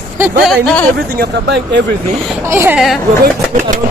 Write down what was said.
But I knew everything after buying everything. Yeah. We're going to spend around.